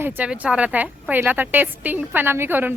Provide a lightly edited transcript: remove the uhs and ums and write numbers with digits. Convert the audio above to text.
ह्याच्या विचारात आहे. पहिला आता टेस्टिंग पण आम्ही करून.